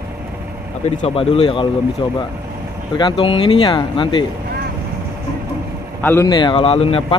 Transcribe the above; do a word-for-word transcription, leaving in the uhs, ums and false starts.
Tapi dicoba dulu ya kalau belum dicoba. Tergantung ininya nanti alunnya ya, kalau alunnya pas.